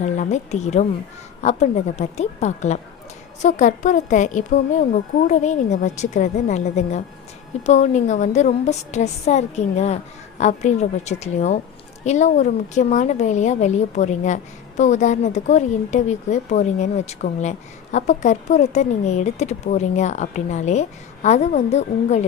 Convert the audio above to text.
எல்லாமே தீரும் அப்படின்றத பற்றி பார்க்கலாம். ஸோ கற்பூரத்தை எப்போவுமே உங்கள் கூடவே நீங்கள் வச்சுக்கிறது நல்லதுங்க. இப்போது நீங்கள் வந்து ரொம்ப ஸ்ட்ரெஸ்ஸாக இருக்கீங்க அப்படின்ற பட்சத்துலேயோ, இல்லை ஒரு முக்கியமான வேலையாக வெளியே போகிறீங்க, இப்போ உதாரணத்துக்கு ஒரு இன்டர்வியூக்கு போகிறீங்கன்னு வச்சுக்கோங்களேன். அப்போ கற்பூரத்தை நீங்கள் எடுத்துகிட்டு போகிறீங்க அப்படின்னாலே அது வந்து உங்களுக்கு.